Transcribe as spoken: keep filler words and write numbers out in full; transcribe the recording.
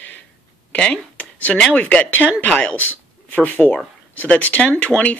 Okay, so now we've got ten piles for four. So that's ten, twenty,